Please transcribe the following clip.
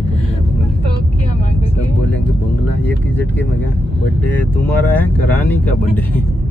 तो क्या मांगोगे? सब बोलेंगे बंगला एक ही झटके में क्या बर्थडे तुम्हारा है कि रानी का बर्थडे?